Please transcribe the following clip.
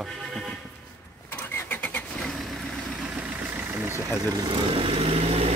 شي حاجة اللي زوينة.